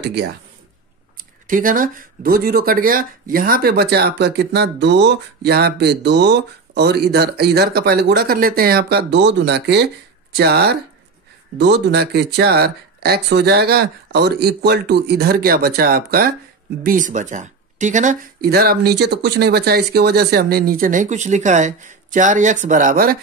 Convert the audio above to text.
गया, ठीक है ना, 2 जीरो कट गया। यहाँ पे बचा आपका कितना, 2, यहाँ पे 2, और इधर इधर का पहले गुणा कर लेते हैं आपका, 2 दूना के 4, 2 दूना के 4 एक्स हो जाएगा, और इक्वल टू इधर क्या बचा आपका 20 बचा, ठीक है ना। इधर अब नीचे तो कुछ नहीं बचा, इसके वजह से हमने नीचे नहीं कुछ लिखा है। 4x बराबर।